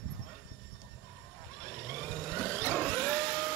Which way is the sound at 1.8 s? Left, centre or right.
Centre.